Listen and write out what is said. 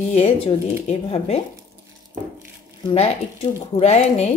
দিয়ে যদি এভাবে আমরা একটু ঘুরায় নেই।